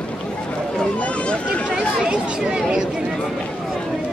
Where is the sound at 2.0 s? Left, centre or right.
Right.